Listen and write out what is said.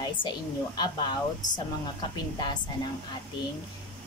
Sa inyo about sa mga kapintasan ng ating